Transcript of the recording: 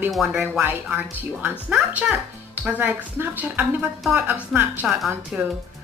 Be wondering, why aren't you on Snapchat? I was like, Snapchat, I've never thought of Snapchat until